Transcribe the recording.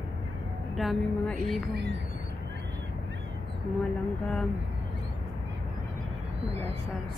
Daming mga ibon. Mga langgam. Mag-asal.